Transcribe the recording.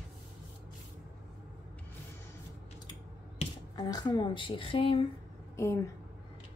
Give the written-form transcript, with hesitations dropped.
אנחנו ממשיכים עם